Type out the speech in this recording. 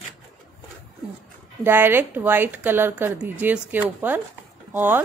Direct white colour कर दीजिए उसके ऊपर और।